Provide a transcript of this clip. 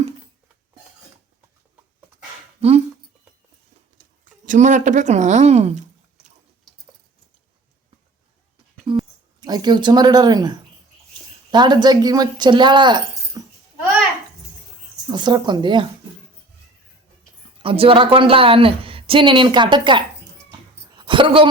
ಹ್ಞೂ, ಚುಮ್ಮರಿ ಅಟ್ಟ ಬೇಕಣ. ಆಕಿ ಚುಮ್ಮರಿ ಇಡೋರು ಇನ್ನು ತಾಡ ಜಗ್ಗಿ ಮತ್ತೆ ಚೆಲ್ಯಾಳ. ಮೊಸ್ರಕ್ಕೊಂದಿ ಅಜ್ಜಿ ಹೊರಕೊಂಡ್ಲ. ಚೀನಿ ನಿನ್ ಕಾಟಕ್ಕ ಹೊರಗೋ.